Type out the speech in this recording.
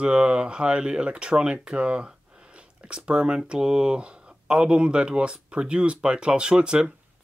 A highly electronic experimental album that was produced by Klaus Schulze.